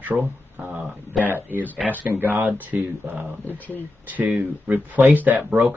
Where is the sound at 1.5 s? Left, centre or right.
Right.